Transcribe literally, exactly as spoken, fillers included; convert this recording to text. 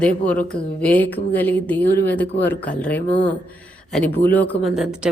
హృదయపూర్వక వివేకం కలిగి దేవుని వెదకు వారు కలరేమో అని భూలోకమందంతటా.